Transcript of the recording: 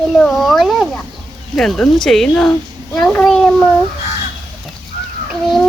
ഇതെന്തൊന്നും ചെയ്യുന്നു? ഞാൻ ക്രീം.